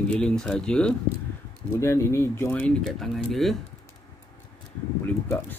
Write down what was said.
Geleng saja. Kemudian ini join dekat tangan dia. Boleh buka.